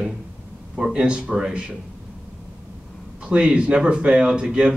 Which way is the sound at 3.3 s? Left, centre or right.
Centre.